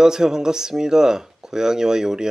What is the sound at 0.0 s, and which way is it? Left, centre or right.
Speech, centre.